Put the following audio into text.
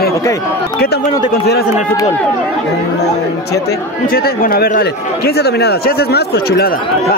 Ok, ¿qué tan bueno te consideras en el fútbol? Un 7. ¿Un 7? Bueno, a ver, dale. 15 dominadas. Si haces más, pues chulada. Va.